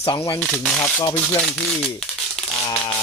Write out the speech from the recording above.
2 วันถึงนะครับ ก็เพื่อนๆที่